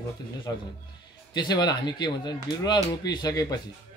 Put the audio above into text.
Growth लिन सक्छौँ। त्यसै भएर हामी के भन्छ भने बिरुवा रोपिसकेपछि।